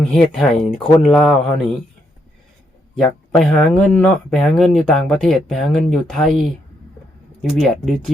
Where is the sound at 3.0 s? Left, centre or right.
Centre.